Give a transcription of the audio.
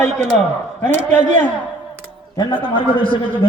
काही केलं, कारण हे त्यागी आहे, त्यांना तर मार्गदर्शकाची.